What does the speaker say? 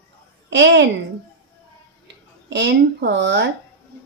N. N for.